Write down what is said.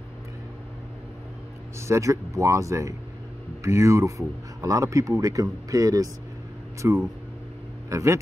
Cedrat Boise. Beautiful. A lot of people, they compare this to Aventus.